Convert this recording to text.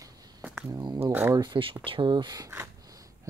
You know, a little artificial turf.